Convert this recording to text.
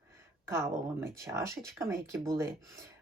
кавовими чашечками, які були.